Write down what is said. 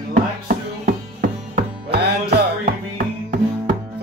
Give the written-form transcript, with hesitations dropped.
Like soup and green beans.